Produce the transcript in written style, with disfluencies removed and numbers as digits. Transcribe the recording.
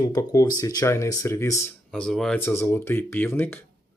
Упаковці чайний сервіс називається "Золотий півник".